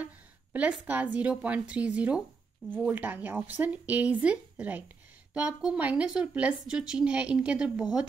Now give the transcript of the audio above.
Plus का 0.30 volt आ गया। Option A is right. तो आपको माइनस और प्लस जो चिन्ह है इनके अंदर बहुत